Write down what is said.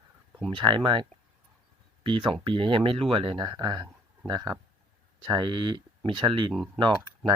ผมใช้มา ปี2ปีนี้ยังไม่รั่วเลยนะ นะครับ ใช้ มิชลินนอกใน